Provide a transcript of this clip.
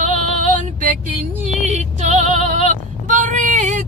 Pequeñito.